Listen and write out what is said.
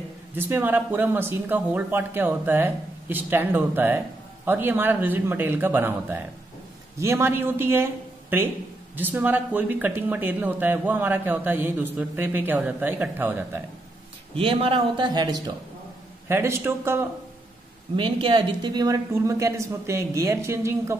जिसमें हमारा पूरा मशीन का होल पार्ट क्या होता है, स्टैंड होता है और ये हमारा रिजिड मटेरियल का बना होता है। ये हमारी होती है ट्रे, जिसमें हमारा कोई भी कटिंग मटेरियल होता है वो हमारा क्या होता है, यही दोस्तों ट्रे पे क्या हो जाता है, इकट्ठा हो जाता है। ये हमारा होता है head stock. Head stock का मेन क्या है, जितने भी हमारे टूल मैकेनिज्म होते हैं, गियर चेंजिंग का।